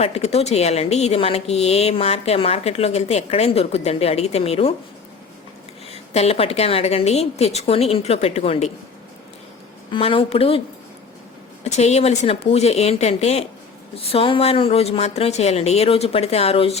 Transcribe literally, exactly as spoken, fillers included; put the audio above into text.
పట్టికతో చేయాలండి. ఇది మనకి ఏ మార్కె మార్కెట్లోకి వెళ్తే ఎక్కడైనా దొరుకుద్దండి. అడిగితే మీరు తెల్ల పట్టిక అని అడగండి, తెచ్చుకొని ఇంట్లో పెట్టుకోండి. మనం ఇప్పుడు చేయవలసిన పూజ ఏంటంటే సోమవారం రోజు మాత్రమే చేయాలండి. ఏ రోజు పడితే ఆ రోజు.